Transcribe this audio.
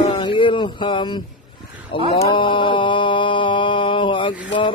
Walillahil hamd. Allahu Akbar.